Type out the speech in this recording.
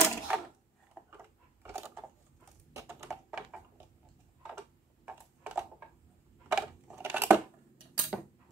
(no speech)